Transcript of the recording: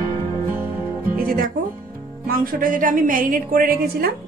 এই যে দেখো মাংসটা যেটা আমি ম্যারিনেট করে রেখেছিলাম।